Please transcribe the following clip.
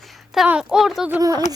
Tamam, orada durmanı.